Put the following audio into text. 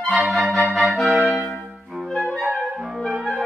(no speech)